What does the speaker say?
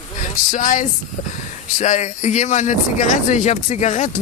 Scheiße. Scheiße. Jemand eine Zigarette? Ich habe Zigaretten.